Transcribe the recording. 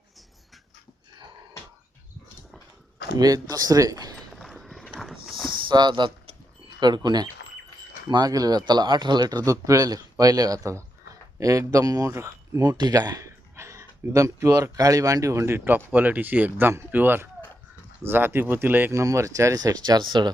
वेद दुसरे, सहा दात कडकुन्या. मागील वेताला 18 लिटर दूध पिळेले पहिल्या वेताला. एकदम मोठी गाय, एकदम प्युअर काळी बांडी होंडी, टॉप क्वालिटीची, एकदम प्युअर जातीपोतीला एक नंबर, चारी साईड चार सड.